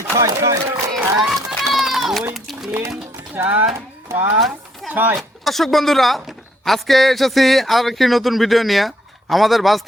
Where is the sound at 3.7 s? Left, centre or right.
Right.